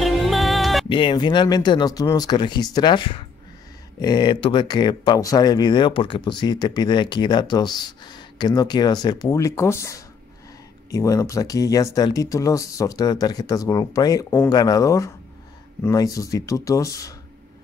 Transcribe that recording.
Bien, finalmente nos tuvimos que registrar. Tuve que pausar el video porque pues sí te pide aquí datos que no quiero hacer públicos. Y bueno, pues aquí ya está el título, sorteo de tarjetas Google Play, un ganador, no hay sustitutos.